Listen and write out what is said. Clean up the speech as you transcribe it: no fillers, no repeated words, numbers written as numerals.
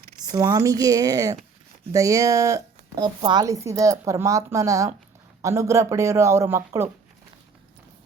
ಸ್ವಾಮಿಗೆ ದಯ ಪಾಲಿಸಿದ ಪರಮಾತ್ಮನ ಅನುಗ್ರಹ ಪಡೆಯೋರು ಅವರ ಮಕ್ಕಳು.